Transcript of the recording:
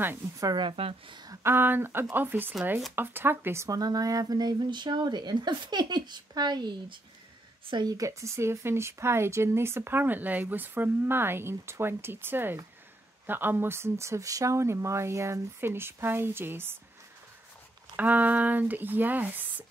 Take me forever. And obviously I've tagged this one and I haven't even showed it in the finished page. So you get to see a finished page, and this apparently was from May in 22 that I mustn't have shown in my finished pages. And yes,